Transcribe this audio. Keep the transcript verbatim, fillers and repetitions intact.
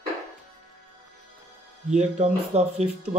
Here comes the fifth one.